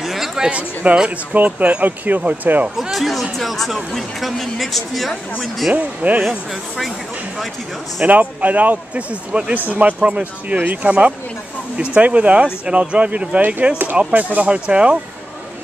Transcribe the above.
It's called the Oakhill Hotel. Oakhill Hotel. So we'll come in next year, Wendy. Yeah. Frank invited us. And this is my promise to you. You come up, you stay with us, and I'll drive you to Vegas. I'll pay for the hotel.